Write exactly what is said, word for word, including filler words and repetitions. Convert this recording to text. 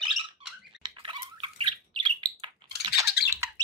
(no speech)